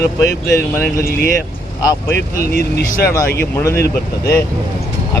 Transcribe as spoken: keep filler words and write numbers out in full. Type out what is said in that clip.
Pipe line ಮನೆಗಳಲ್ಲಿ ಆ ಪೈಪ್ನಲ್ಲಿ ನೀರು ಮಿಶ್ರಣ ಆಗಿ ಮೊಳ ನೀರು ಬರ್ತದೆ.